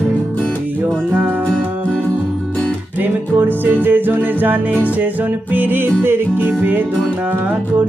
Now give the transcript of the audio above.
প্রেম করিও না। প্রেম করছে যেজন জানে সেজন পীড়িতের কি বেদনা।